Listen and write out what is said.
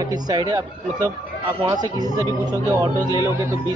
किस साइड है। आप वहाँ से किसी से भी पूछोगे, ऑटो ले लोगे तो 20।